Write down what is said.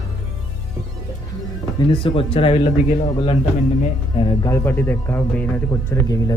මිනිස්සු කොච්චර ඇවිල්ලාද කියලා ඔයගොල්ලන්ට මෙන්න මේ ගල්පටි දැක්කම පේනවා ඇති කොච්චර ගෙවිලාද.